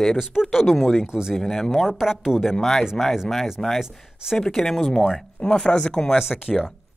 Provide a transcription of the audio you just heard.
Por todo mundo, inclusive, né? More para tudo, é mais, mais, mais, mais. Sempre queremos more. Uma frase como essa aqui, ó.